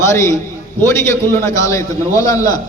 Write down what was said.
ಬಾರಿ ಕೋಡಿಗೆ ಕುಲ್ಲುನ ಕಾಲ ಇತ್ತು ಓಲನ್ಲ.